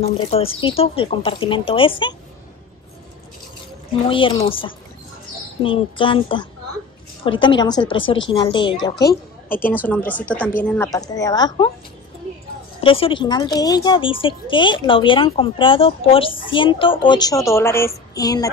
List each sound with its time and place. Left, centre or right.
0.0 s speech: left
4.1 s a woman's voice: left
9.1 s a woman's voice: centre
12.8 s speech: left